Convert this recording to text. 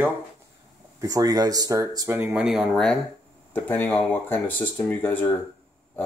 Before you guys start spending money on RAM, depending on what kind of system you guys are